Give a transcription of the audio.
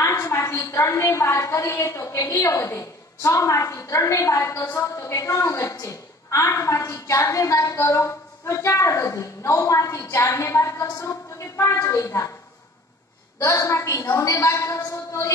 5માંથી 3 ને બાદ કરીએ તો કે 2 વધે. 6માંથી 3 ને બાદ કરશો તો કે 3 વધશે. 8માંથી 4 ને બાદ કરો તો 4 વધે. 9માંથી 4 ને બાદ કરશો તો કે 5 વધ્યા. 10માંથી 9 ને બાદ કરશો તો